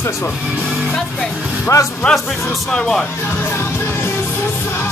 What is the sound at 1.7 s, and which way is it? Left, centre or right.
Speech, left.